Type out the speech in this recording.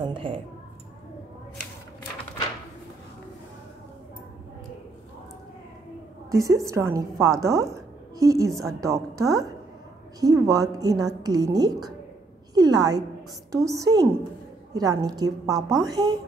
है। This is Rani father. He is a doctor. He work in a clinic. He likes to sing. Rani के पापा हैं।